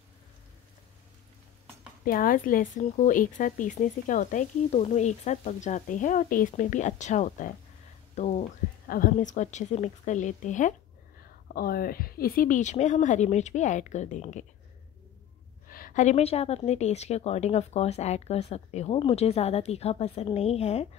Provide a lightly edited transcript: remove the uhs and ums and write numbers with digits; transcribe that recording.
प्याज लहसुन को एक साथ पीसने से क्या होता है कि दोनों एक साथ पक जाते हैं और टेस्ट में भी अच्छा होता है। तो अब हम इसको अच्छे से मिक्स कर लेते हैं और इसी बीच में हम हरी मिर्च भी ऐड कर देंगे। हरी मिर्च आप अपने टेस्ट के according of course add कर सकते हो। मुझे ज़्यादा तीखा पसंद नहीं है।